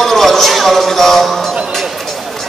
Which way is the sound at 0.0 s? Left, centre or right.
Centre.